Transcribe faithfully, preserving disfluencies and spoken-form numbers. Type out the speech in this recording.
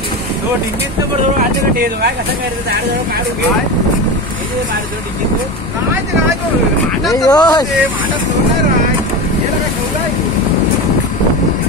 तो डिंगीत बरोबर अर्धे घंटे येतो काय कसं काय रे, बाहेर जरा बाहेर उभी. काय? हे बाहेर तो डिंगीत तो. काय ते काय तो? माठात ए, योय. ते, माठात सोडणार आहे. याला काय ठेवलाय?